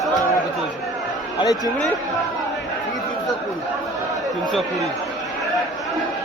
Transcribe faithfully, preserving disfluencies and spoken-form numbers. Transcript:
মধ্যে চলছে। আর এই চিংড়ি? তিনশো কুড়ি। তিনশো কুড়ি।